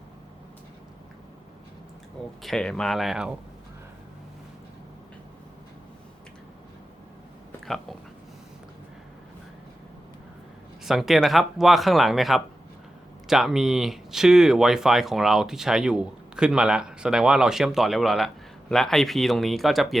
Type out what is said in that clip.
โอเคมาแล้ว ครับผม สังเกตนะครับว่าข้างหลังนะครับ จะมีชื่อ Wi-Fi ของเราที่ใช้อยู่ขึ้นมาแล้ว แสดงว่าเราเชื่อมต่อเรียบร้อยแล้ว และ IP ตรงนี้ก็จะเปลี่ยน